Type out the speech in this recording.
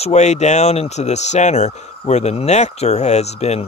Way down into the center where the nectar has been